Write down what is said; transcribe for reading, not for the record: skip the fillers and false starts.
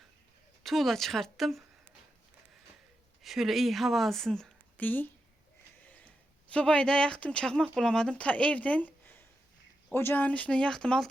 Tuğla çıkarttım. Şöyle iyi hava alsın diye. Sobayı da yaktım, çakmak bulamadım. Ta evden ocağın üstüne yaktım. Alt.